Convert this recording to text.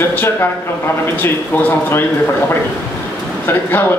చర్చ కార్యక్రమం ప్రారంభించి ఒక సంవత్సరం అయింది. అప్పటికి సరిగ్గా.